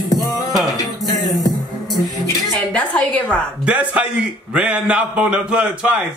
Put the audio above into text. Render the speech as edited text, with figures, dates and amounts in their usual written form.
Huh. And that's how you get robbed. That's how you ran off on the plug twice.